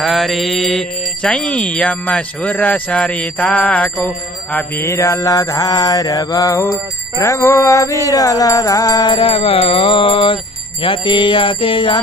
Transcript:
हरे। संयम सुर सरिताको अविरल धार बहु प्रभु अविरल धार बहु। यति यति।